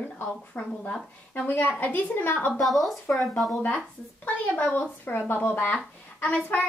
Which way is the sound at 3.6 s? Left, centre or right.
Left.